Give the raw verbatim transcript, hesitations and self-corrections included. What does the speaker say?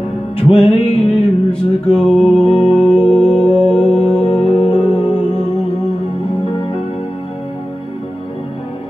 Twenty years ago.